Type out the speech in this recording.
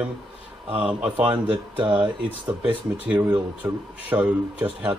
I find that it's the best material to show just how